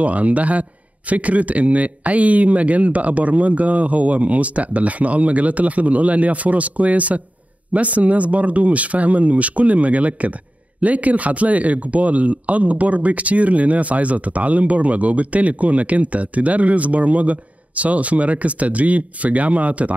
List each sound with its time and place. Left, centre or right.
0.0 s speech: right